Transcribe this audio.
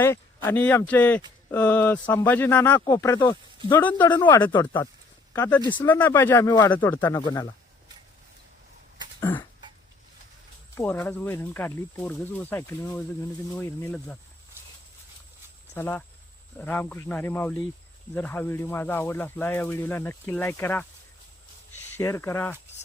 आणि आमचे संभाजी नाना कोपऱ्यात दडून दडून वाडं तोडतात का तर दिसलं नाही पाहिजे आम्ही वाडं तोडताना कोणाला. पोरालाच वैरण काढली, पोरगच व सायकल घेऊन तुम्ही वैरणीलाच जात. चला, रामकृष्ण हरी माऊली. जर हा व्हिडिओ माझा आवडला असला, या व्हिडिओला नक्की लाईक करा, शेअर करा.